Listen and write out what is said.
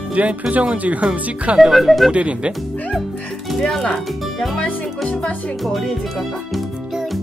리안이 표정은 지금 시크한데 완전 모델인데? 리안아, 양말 신고 신발 신고 어린이집 갈까?